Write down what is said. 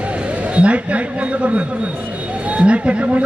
লাইটটা একটু বন্ধ করবেন, লাইটটা একটু বন্ধ।